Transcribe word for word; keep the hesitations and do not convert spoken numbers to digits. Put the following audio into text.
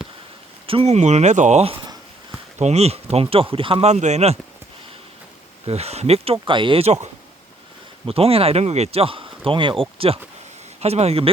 중국 문헌에도 동이, 동쪽, 우리 한반도에는 그 맥족과 예족, 뭐 동해나 이런 거겠죠. 동해, 옥저. 하지만 이거.